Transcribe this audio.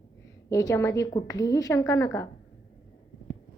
याच्यामध्ये कुठलीही शंका नका.